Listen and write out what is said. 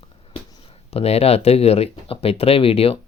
അപ്പോൾ നേരെ അകത്തേക്ക് കയറി. അപ്പോൾ ഇത്രയും വീഡിയോ.